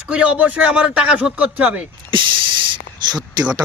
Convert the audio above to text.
করে অবশ্যই আমার টাকা শোধ করতে হবে। ইস, সত্যি কথা।